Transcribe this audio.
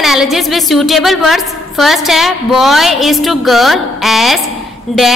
Analogies with suitable words. First है boy is to girl as.